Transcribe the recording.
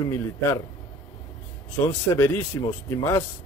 Militar. Son severísimos y más.